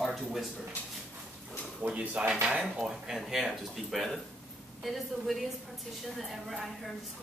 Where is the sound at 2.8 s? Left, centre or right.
Centre.